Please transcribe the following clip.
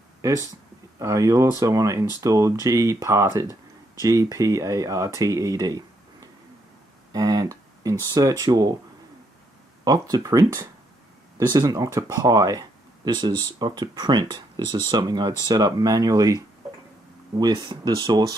You also want to install gparted, Gparted, and insert your Octoprint. This isn't Octopi, this is Octoprint. This is something I'd set up manually with the source